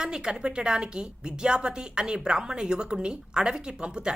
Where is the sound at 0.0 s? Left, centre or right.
Centre.